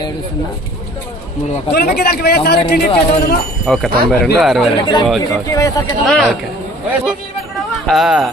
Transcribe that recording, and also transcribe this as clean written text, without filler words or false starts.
7031 92 62. Okay, 92 62. Okay okay okay.